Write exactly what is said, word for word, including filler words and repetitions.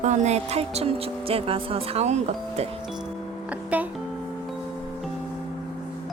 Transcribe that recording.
이번에 탈춤 축제 가서 사온 것들. 어때?